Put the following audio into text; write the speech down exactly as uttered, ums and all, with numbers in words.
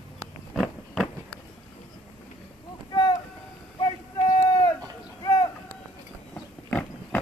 Buka barisan. Gerak.